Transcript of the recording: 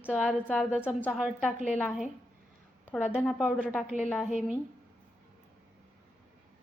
अर्धा चमचा हळद टाकलेला आहे, थोडा धना पावडर टाकलेला आहे मी.